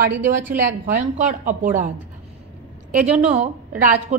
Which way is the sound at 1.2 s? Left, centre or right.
Right.